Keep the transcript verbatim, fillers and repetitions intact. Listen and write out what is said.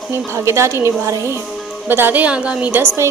अपनी भागीदारी निभा रहे हैं। बता दें, आगामी दस मई।